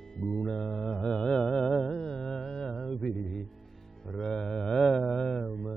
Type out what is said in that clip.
గుణాభి Rama.